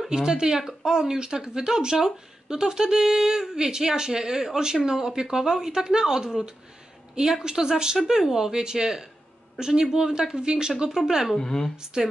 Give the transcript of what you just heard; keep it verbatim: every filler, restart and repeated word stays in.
I No. wtedy jak on już tak wydobrzał, no to wtedy, wiecie, ja się, on się mną opiekował i tak na odwrót. I jakoś to zawsze było, wiecie, że nie było tak większego problemu Mhm. z tym.